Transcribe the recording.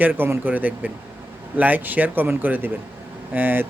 Share comment করে দেখবেন, like share comment করে দিবেন।